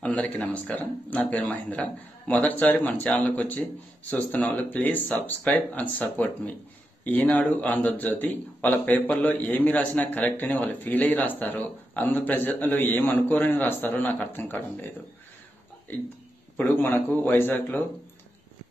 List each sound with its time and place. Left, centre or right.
0.0 s a man's voice: centre
16.5 s a man's voice: left